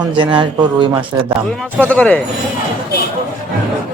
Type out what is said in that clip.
জেনে আসবো রুই মাছের দাম। রুই মাছ কত করে?